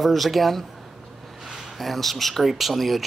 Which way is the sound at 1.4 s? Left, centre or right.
Centre.